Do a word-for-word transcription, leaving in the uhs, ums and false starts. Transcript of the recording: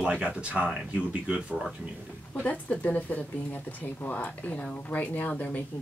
Like at the time, he would be good for our community. Well, that's the benefit of being at the table. I, you know, right now they're making.